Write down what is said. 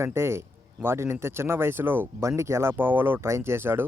అంటే వాటిని ఇంత చిన్న వయసులో బండికి ఎలా పోవాలో ట్రైన్ చేశాడు.